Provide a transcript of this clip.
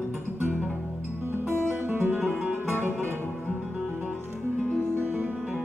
(no speech)